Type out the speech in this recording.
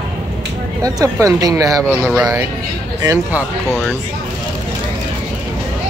That's a fun thing to have on the ride. And popcorn.